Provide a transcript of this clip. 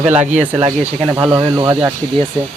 লাগিয়েছে, লাগিয়ে সেখানে ভালোভাবে লোহা দিয়ে আটকে দিয়েছে।